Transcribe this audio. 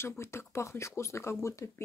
Будет так пахнуть вкусно, как будто.